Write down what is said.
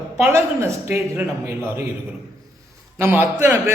பழகுன ஸ்டேஜில் நம்ம எல்லாரும் இருக்கிறோம். நம்ம அத்தனை பேர்.